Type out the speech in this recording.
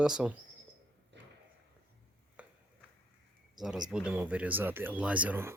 Зараз будемо вирізати лазером.